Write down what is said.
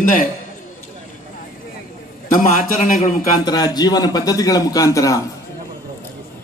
ಹಿಂದೆ ನಮ್ಮ ಆಚರಣೆಗಳ ಮುಖಾಂತರ, ಜೀವನ ಪದ್ಧತಿಗಳ ಮುಖಾಂತರ.